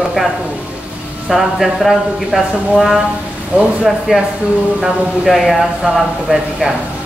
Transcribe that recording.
Wabarakatuh. Salam sejahtera untuk kita semua. Om Swastiastu, Namo Buddhaya, salam kebajikan.